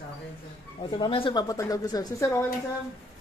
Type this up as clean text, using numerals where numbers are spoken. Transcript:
O, sir, mamaya sir, papatanggal ko sir. Sir, okay lang sir.